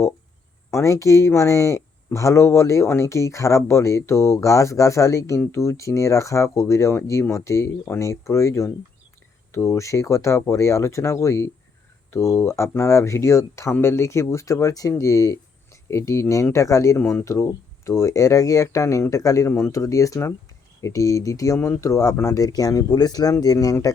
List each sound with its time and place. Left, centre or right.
0.7 s speech: left
22.9 s speech: left
23.4 s speech: left